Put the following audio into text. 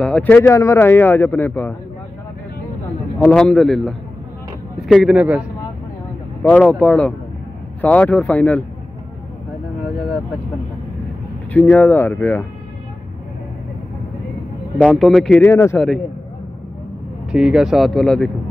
अच्छे जानवर आए हैं आज अपने पास अल्हम्दुलिल्लाह। इसके कितने पैसे? पढ़ो पढ़ो। 60 और फाइनल? फाइनल हो जाएगा 55 का। 55,000 रुपया। दांतों में खीरे हैं ना सारे? ठीक है, साथ वाला देखो।